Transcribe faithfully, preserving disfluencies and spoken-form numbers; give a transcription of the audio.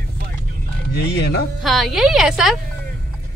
यही है ना? हाँ यही है सर।